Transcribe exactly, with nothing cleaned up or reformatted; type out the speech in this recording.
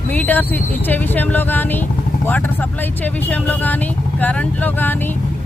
Metres ఇచ్చే విషయంలో కానీ, వాటర్ సప్లై ఇచ్చే విషయంలో కానీ, కరెంట్లో కానీ.